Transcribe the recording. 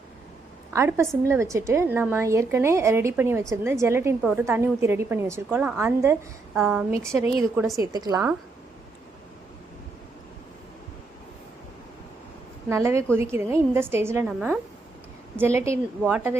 அடுப்பை சிம்மில் வச்சுட்டு நம்ம ஏற்கனவே ரெடி பண்ணி வச்சுருந்த ஜெலட்டின் பவுடர் தண்ணி ஊற்றி ரெடி பண்ணி வச்சுருக்கோம்ல, அந்த மிக்சரையும் இது கூட சேர்த்துக்கலாம். நல்லாவே கொதிக்குதுங்க. இந்த ஸ்டேஜில் நம்ம ஜெலட்டின் வாட்டரை